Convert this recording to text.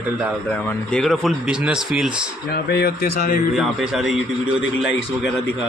डाल रहे हैं अमन, देख रहे हो full business feels. यहाँ पे होते हैं सारे वीडियो, यहाँ पे सारे यूट्यूब वीडियो देख, लाइक्स वगैरह दिखा।